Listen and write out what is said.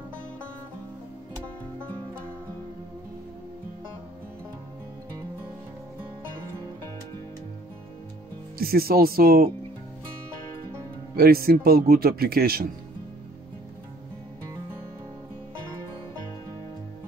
This is also very simple, good application.